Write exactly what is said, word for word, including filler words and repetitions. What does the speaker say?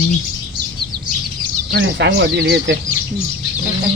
มันให้สามงวดดีเลยเจ้ อืมแต่